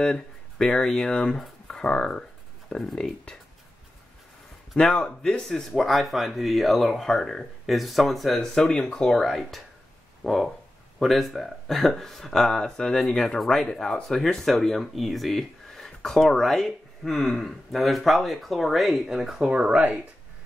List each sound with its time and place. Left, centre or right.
0.0 s speech: centre
2.9 s speech: centre
4.7 s speech: centre
8.4 s speech: centre
19.0 s speech: centre
19.5 s speech: right